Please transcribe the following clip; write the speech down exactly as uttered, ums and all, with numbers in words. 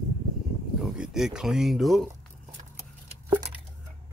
Gonna get that cleaned up.